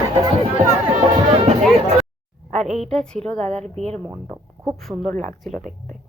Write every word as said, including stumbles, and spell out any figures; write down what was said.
আর এইটা ছিল দাদার বিয়ের মণ্ডপ, খুব সুন্দর লাগছিল দেখতে।